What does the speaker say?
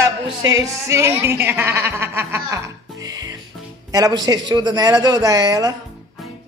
Bochechinha. Ela bochechuda, né? Ela, Duda, ela.